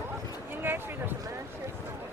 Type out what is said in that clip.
应该是个什么？